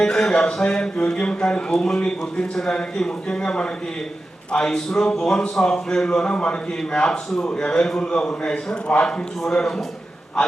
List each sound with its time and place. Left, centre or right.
0.0 s a man's voice: centre